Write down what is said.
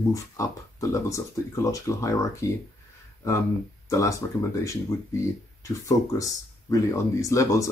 Move up the levels of the ecological hierarchy. The last recommendation would be to focus really on these levels.